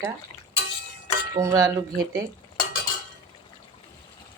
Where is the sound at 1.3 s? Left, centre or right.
Centre.